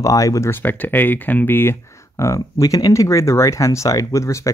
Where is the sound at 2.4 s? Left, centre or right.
Left.